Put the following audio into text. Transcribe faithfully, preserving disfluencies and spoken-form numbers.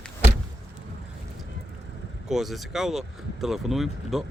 Кого зацікавило, телефонуємо до.